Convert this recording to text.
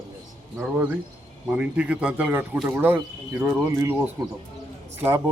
నడవది. మన ఇంటికి తంతెలు కట్టుకుంటే కూడా 20 రోజులు నీళ్ళు పోసుకుంటాం. స్లాబ్.